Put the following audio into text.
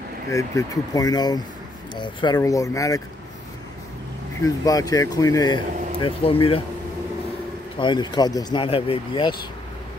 The 2.0 Federal automatic. Fuse box, air cleaner, airflow meter. This car does not have ABS.